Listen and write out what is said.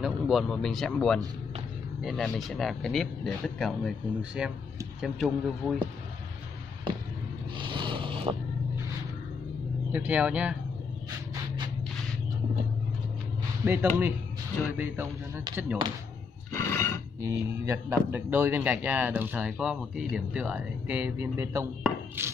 Nó cũng buồn, một mình sẽ buồn, nên là mình sẽ làm clip để tất cả mọi người cùng được xem chung cho vui. Tiếp theo nhá, bê tông đi, chơi bê tông cho nó chất nhổn. Thì việc đập được đôi viên gạch ra, đồng thời có một cái điểm tựa để kê viên bê tông.